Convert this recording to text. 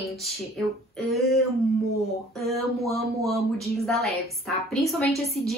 Gente, eu amo, amo, amo, amo jeans da Levi's, tá? Principalmente esse jeans.